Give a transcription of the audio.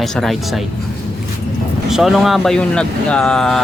Sa right side. So ano nga ba yung nag